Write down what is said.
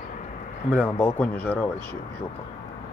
Бля, на балконе жара вообще, жопа.